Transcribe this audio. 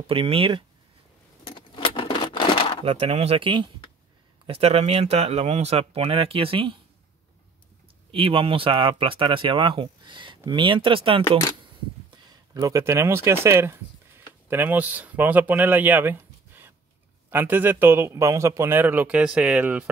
Oprimir. La tenemos aquí. Esta herramienta la vamos a poner aquí así y vamos a aplastar hacia abajo. Mientras tanto, lo que tenemos que hacer, vamos a poner la llave. Antes de todo, vamos a poner lo que es el